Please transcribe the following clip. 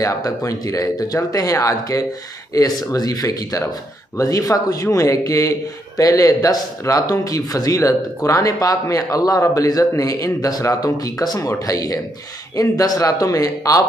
आप तक पहुंचती रहे। तो चलते हैं आज के इस वजीफ़े की तरफ। वजीफ़ा कुछ यूँ है कि पहले 10 रातों की फजीलत, कुरान पाक में अल्लाह रब्बुल इज़्ज़त ने इन 10 रातों की कसम उठाई है। इन 10 रातों में आप।